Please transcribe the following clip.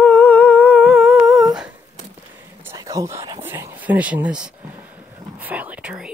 It's like, hold on, I'm finishing this phylactery.